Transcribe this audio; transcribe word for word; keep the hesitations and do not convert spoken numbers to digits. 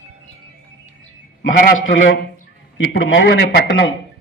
మహారాష్ట్రలో ఇప్పుడు మౌ అనే పట్టణం.